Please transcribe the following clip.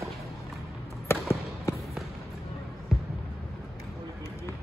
40-50.